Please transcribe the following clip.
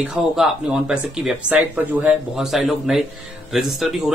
देखा होगा अपनी ऑनपैसिव की वेबसाइट पर जो है बहुत सारे लोग नए रजिस्टर भी हो रहे।